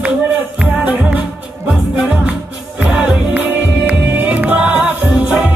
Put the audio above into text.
मेरा प्यार है, बस तेरा प्यार ही। माँ तुझे।